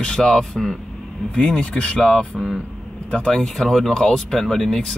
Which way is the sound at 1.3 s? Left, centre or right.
Left.